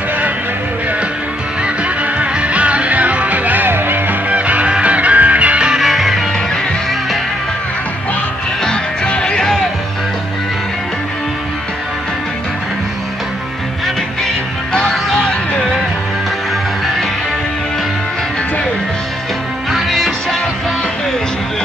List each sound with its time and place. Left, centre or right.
2.1 s music: right
4.3 s music: right
5.8 s music: centre
8.6 s music: centre
14.7 s music: centre
19.7 s music: centre